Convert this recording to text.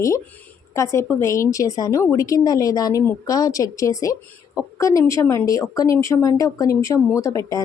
కాసేపు వేయించేసాను. ఉడికిందా లేదా అని ముక్క చెక్ చేసి ఒక్క నిమిషం అండి, ఒక్క నిమిషం అంటే ఒక్క నిమిషం మూత పెట్టాను.